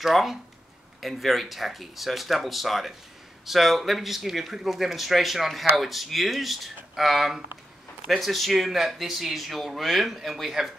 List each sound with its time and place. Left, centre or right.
0.0 s speech: centre